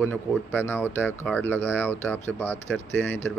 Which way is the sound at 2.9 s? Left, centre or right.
Left.